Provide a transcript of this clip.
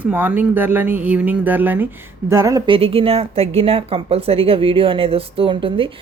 Morning ధరలని, evening ధరలని, ధరలు పెరిగినా తగ్గినా కంపల్సరీగా వీడియో అనేది వస్తూ ఉంటుంది.